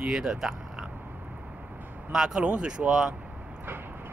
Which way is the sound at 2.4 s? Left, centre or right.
Right.